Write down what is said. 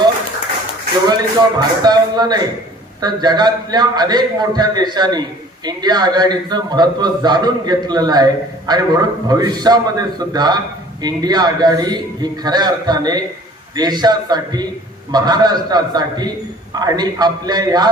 केवळ आणि केवळ भारतातलं नाही, तर जगातल्या अनेक मोठ्या देशांनी इंडिया आघाडीचं महत्व जाणून घेतलेलं आहे आणि म्हणून भविष्यामध्ये सुद्धा इंडिया आघाडी ही खऱ्या अर्थाने देशासाठी, महाराष्ट्रासाठी आणि आपल्या या.